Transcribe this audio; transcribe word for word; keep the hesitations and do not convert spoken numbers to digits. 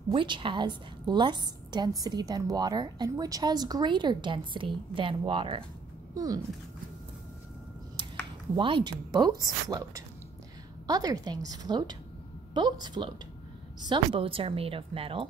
Which has less density than water and which has greater density than water? Hmm. Why do boats float? Other things float. Boats float. Some boats are made of metal.